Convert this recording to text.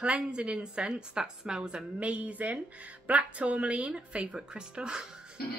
Cleansing incense, that smells amazing. Black tourmaline, favourite crystal.